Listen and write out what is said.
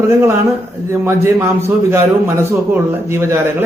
മൃഗങ്ങളാണ് മജ്ജയും മാംസവും വികാരവും മനസ്സും ഒക്കെ ഉള്ള ജീവജാലങ്ങൾ.